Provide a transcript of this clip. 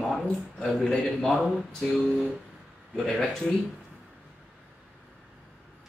Model, a related model to your directory.